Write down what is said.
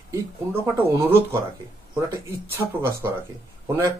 এই কোন রকম একটা অনুরোধ করাকে, কোনো একটা ইচ্ছা প্রকাশ করাকে, কোনো।